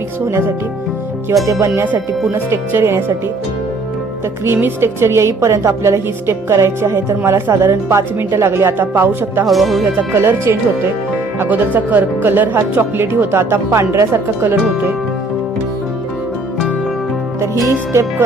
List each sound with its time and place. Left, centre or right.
0.3 s a woman's voice: right
2.3 s a woman's voice: right
4.4 s a woman's voice: right
9.5 s speech: centre
10.2 s a woman's voice: right
11.4 s a woman's voice: right
17.4 s a woman's voice: right